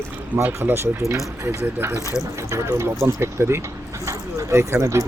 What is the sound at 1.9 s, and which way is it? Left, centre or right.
Speech, left.